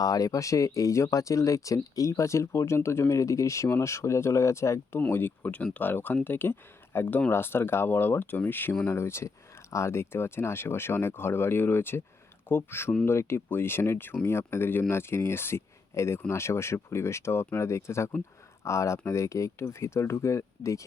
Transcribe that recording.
আর এপাশে এই যে পাঁচিল দেখছেন, এই পাঁচিল পর্যন্ত জমির এদিকের সীমানা সোজা চলে গেছে একদম ওই দিক পর্যন্ত। আর ওখান থেকে একদম রাস্তার গা বরাবর জমির সীমানা রয়েছে। আর দেখতে পাচ্ছেন আশেপাশে অনেক ঘরবাড়িও রয়েছে। খুব সুন্দর একটি পজিশনের জমি আপনাদের জন্য আজকে নিয়ে এসেছি। এই দেখুন আশেপাশের পরিবেশটাও আপনারা দেখতে থাকুন। আর আপনাদেরকে একটু ভিতর ঢুকে দেখি।